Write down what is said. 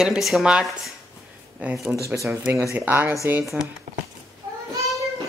Filmpjes gemaakt. Hij heeft ondertussen met zijn vingers hier aangezeten.